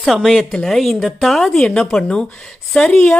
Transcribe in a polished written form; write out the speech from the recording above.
சமயத்தில் இந்த தாது என்ன பண்ணும், சரியா